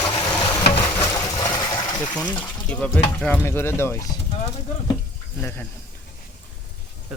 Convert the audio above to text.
দেখুন কিভাবে ড্রামে করে দেওয়া হয়েছে, দেখেন।